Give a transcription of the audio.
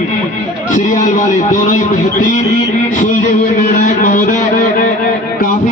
Serial वाले दोनों ही बेहतरीन सुलझे हुए निर्णायक महोदय काफी।